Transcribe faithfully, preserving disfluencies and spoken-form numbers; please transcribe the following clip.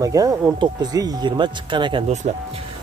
Ekan, o'n to'qqizga yigirma chiqqan ekan, do'stlar.